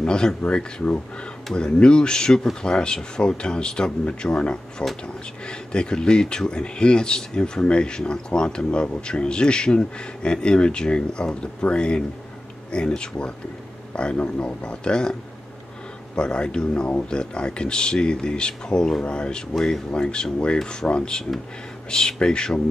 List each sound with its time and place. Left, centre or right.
0.0 s speech: centre
16.2 s speech: centre